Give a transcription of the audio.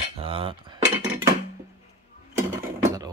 Đó. Rất.